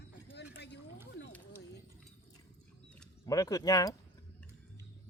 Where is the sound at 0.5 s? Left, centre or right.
Left.